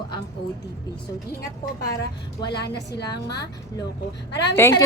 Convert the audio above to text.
Ang OTP. So, ingat po para wala na silang maloko. Maraming Thank you.